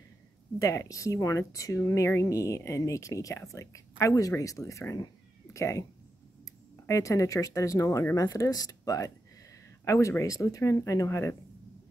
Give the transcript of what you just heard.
That he wanted to marry me and make me Catholic. I was raised Lutheran, okay? I attend a church that is no longer Methodist, but I was raised Lutheran. I know how to